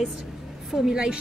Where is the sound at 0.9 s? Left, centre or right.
Centre.